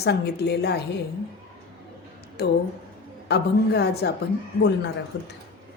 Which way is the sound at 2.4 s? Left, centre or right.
Left.